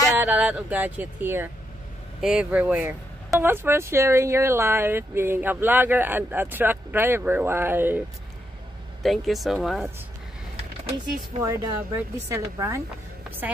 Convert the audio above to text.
Got a lot of gadget here. Everywhere. So much for sharing your life, being a vlogger and a truck driver wife. Thank you so much. This is for the birthday celebrant.